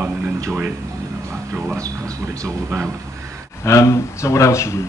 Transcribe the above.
And enjoy it. You know, after all, that's what it's all about. So what else should we